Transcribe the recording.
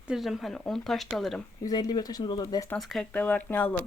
Hani 10 taş da alırım. 151 taşımız olur. Destansı karakter olarak ne alalım?